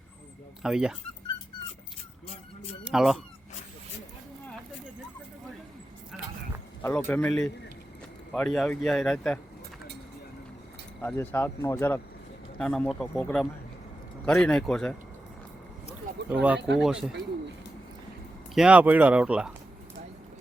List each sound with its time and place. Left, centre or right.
0.6 s speech: centre
2.2 s music: left
2.9 s speech: centre
6.8 s speech: centre
11.0 s speech: centre
16.3 s speech: centre
16.6 s speech: right
16.8 s speech: centre
18.5 s speech: centre